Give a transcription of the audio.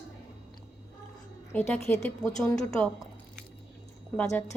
এটা খেতে প্রচণ্ড টক। বাজার।